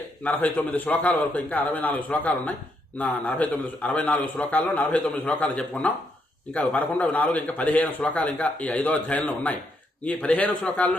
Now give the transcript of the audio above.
49 శ్లోకాల వరకు, ఇంకా 64 శ్లోకాలు ఉన్నాయి. 49 64 శ్లోకాల్లో 49 శ్లోకాలు చెప్పుకున్నాం. ఇంకా 11, 4, ఇంకా 15 శ్లోకాలు ఇంకా ఈ 5వ అధ్యాయంలో ఉన్నాయి. ఈ 15 శ్లోకాల్లో.